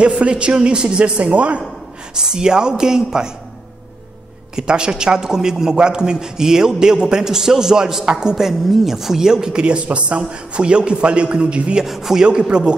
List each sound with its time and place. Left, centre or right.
0.0 s a man's voice: right
2.1 s a man's voice: centre
4.6 s a man's voice: centre
11.8 s a man's voice: centre
12.2 s a man's voice: centre